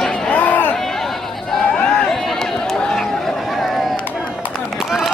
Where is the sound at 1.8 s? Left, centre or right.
Centre.